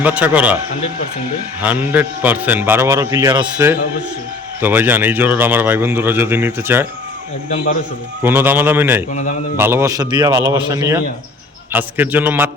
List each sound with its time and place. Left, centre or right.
0.0 s a man's voice: centre
1.6 s speech: centre
7.5 s a man's voice: left
8.2 s speech: centre